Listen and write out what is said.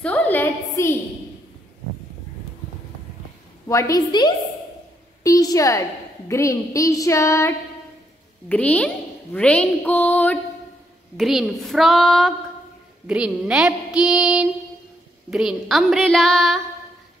So let's see. What is this? T-shirt. Green t-shirt, green raincoat, green frock, green napkin, green umbrella.